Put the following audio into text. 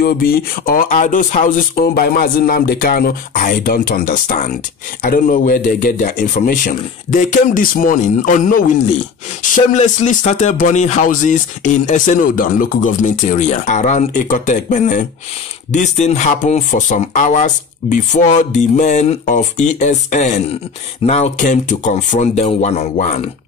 IPOB, or are those houses owned by Mazi Nnamdi Kanu? I don't understand. I don't know where they get their information. They came this morning unknowingly, shamelessly started burning houses in Essien Udim local government area around Ikot Ekpene. This thing happened for some hours before the men of ESN now came to confront them one-on-one.